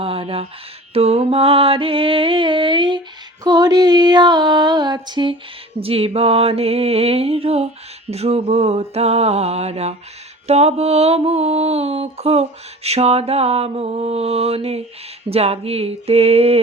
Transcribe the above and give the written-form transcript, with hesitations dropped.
তোমারে করিয়াছি জীবনের ধ্রুব তারা। তব মুখ সদা মনে জাগিতে।